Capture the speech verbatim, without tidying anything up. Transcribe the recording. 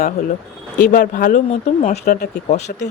হলো। এবার ভালো মতো মশলাটাকে কষাতে।